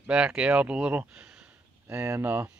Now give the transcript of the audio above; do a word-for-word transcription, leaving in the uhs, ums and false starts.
Back out a little, and uh,